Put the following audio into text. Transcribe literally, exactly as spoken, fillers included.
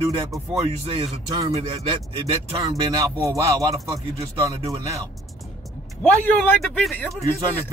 Do that before? You say it's a term that that that term been out for a while. Why the fuck you just starting to do it now? Why you don't like the video? You trying to